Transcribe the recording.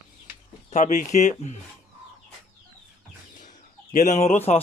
Tabii ki gelen horoz.